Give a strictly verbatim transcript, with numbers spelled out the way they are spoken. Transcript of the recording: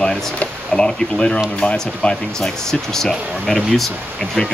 A lot of people later on in their lives have to buy things like Citrucel or Metamucil and drink.